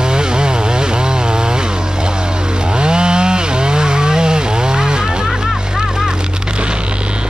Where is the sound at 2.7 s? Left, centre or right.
Right.